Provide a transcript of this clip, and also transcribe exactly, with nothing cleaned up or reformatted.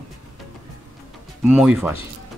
Muy fácil.